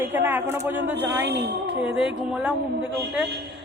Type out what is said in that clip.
এখানে এখনো পর্যন্ত যায়নি, খেয়ে দিয়ে ঘুমোলাম, ঘুম থেকে উঠে।